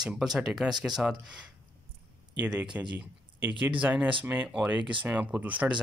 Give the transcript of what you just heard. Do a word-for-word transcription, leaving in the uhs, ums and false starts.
Simple सा टिका है इसके साथ। ये देख लें जी, एक ये डिज़ाइन है इसमें और एक इसमें आपको दूसरा डिज़ाइन।